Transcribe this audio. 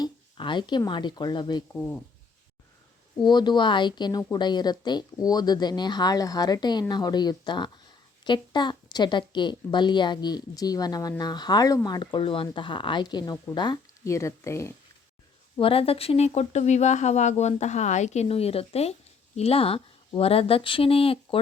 ಆಯ್ಕೆ ಮಾಡಿಕೊಳ್ಳಬೇಕು. ಓದುವ ಆಯ್ಕೆಯೂ ಕೂಡ ಇರುತ್ತೆ. ಓದದೇನೆ ಹಾಳು ಹರಟೆಯನ್ನು ಹೊಡೆಯುತ್ತಾ ಕೆಟ್ಟ ಚಟಕ್ಕೆ ಬಲಿಯಾಗಿ ಜೀವನವನ್ನು ಹಾಳು ಮಾಡಿಕೊಳ್ಳುವಂತಹ ಆಯ್ಕೆಯೂ ಕೂಡ ಇರುತ್ತೆ. ವರದಕ್ಷಿಣೆ ಕೊಟ್ಟು ವಿವಾಹವಾಗುವಂತಹ ಆಯ್ಕೆಯೂ ಇರುತ್ತೆ. ಇಲ್ಲ ವರದಕ್ಷಿಣೆ.